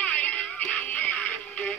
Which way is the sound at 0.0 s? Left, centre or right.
Left.